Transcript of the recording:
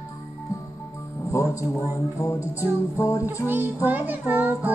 41, 42, 43, 44.